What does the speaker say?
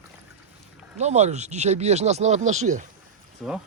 No Mariusz, dzisiaj bijesz nas na łeb na szyję. Co?